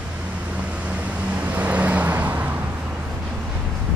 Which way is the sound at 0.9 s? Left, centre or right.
Right.